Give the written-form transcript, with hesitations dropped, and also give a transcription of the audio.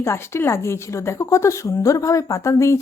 গাছটি লাগিয়েছিল। দেখো কত সুন্দরভাবে পাতা দিয়েছে।